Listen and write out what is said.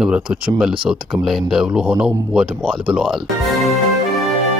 ንብረቶችም መልሰው ጥቅም ላይ እንዳይውሉ ሆነው ወድመዋል ብለዋል።